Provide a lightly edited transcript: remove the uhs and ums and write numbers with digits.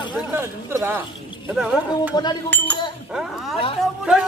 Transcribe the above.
உன் பொண்டாட்டி கூப்பிட்டு விடு.